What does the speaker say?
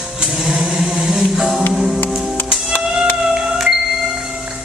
Let go.